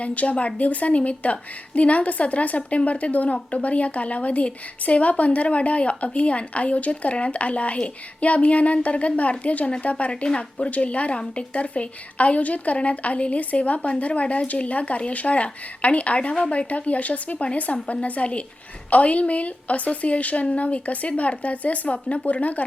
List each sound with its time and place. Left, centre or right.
0.0 s a woman's voice: left
10.1 s a woman's voice: left
21.9 s speech: left
22.3 s a woman's voice: left